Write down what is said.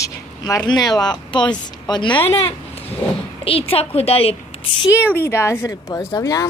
Marnela, poz od mene. I tako dalje. Cijeli razred pozdravljam.